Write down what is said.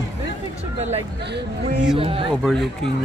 View overlooking.